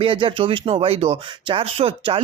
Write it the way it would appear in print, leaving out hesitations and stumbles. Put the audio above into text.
2024નો વાયદો 440.